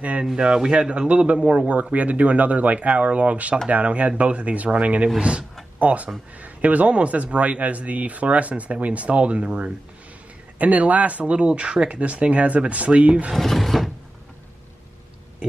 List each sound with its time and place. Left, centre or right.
0.4 s a man's voice: right
1.7 s speech: right
13.4 s a sound: centre